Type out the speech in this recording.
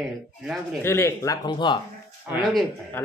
หลักเลข คือเลขหลักของพ่อ เอาหลักเลขไป